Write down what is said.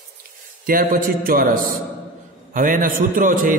ત્યાર પછી ચોરસ. હવે એના સૂત્રો છે.